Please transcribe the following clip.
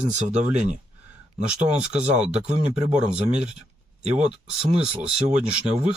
В давлении. На что он сказал: так вы мне прибором замерьте. И вот смысл сегодняшнего выхода.